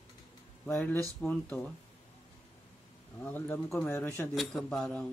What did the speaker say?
Wireless phone to. Ang alam ko meron siya dito parang